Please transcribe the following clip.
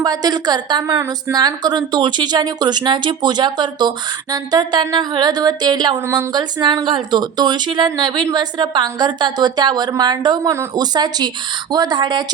कुटुंबातील कर्ता माणूस स्नान करून तुळशीची आणि कृष्णाची पूजा करतो. नंतर त्यांना हळद व तेल लावून मंगल स्नान घालतो. तुळशीला नवीन वस्त्र पांघरतात व त्यावर मांडव म्हणून उसाची व धाड्याची.